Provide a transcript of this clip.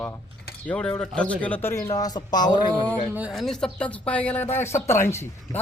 एवढं एवढं टच केलं तरी ना असं पावर आहे म्हणे काय. आणि सत्ताच पाय गेला डायरेक्ट 70-80.